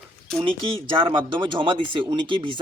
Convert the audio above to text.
উনি কি যার মাধ্যমে জমা দিছে উনি কি ভিসা?